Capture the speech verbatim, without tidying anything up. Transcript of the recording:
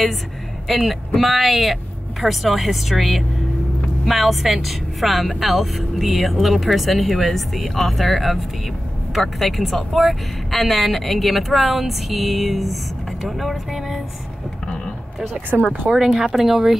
Is in my personal history, Miles Finch from Elf, the little person who is the author of the book they consult for. And then in Game of Thrones, he's, I don't know what his name is. I don't know. There's like some reporting happening over